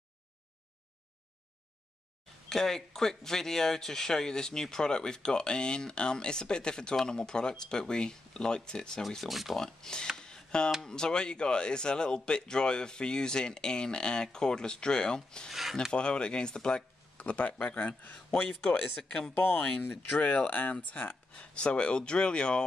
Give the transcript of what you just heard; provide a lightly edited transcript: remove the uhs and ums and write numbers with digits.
Okay, quick video to show you this new product we've got in. It's a bit different to our normal products, but we liked it, so we thought we'd buy it. So what you got is a little bit driver for using in a cordless drill. And if I hold it against the black background, what you've got is a combined drill and tap. So it'll drill your hole.